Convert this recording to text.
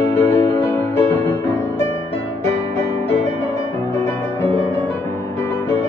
(no speech)